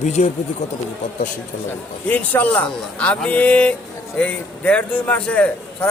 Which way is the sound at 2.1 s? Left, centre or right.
Left.